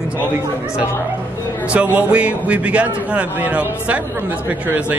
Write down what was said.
All these things, etc. So what we began to kind of, cipher from this picture is that,